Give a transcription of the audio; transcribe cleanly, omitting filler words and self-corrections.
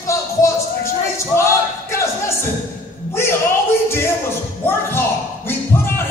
Street Squad. Guys, listen, all we did was work hard. We put our